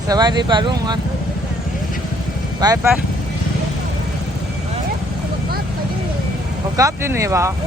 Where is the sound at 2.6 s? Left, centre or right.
Centre.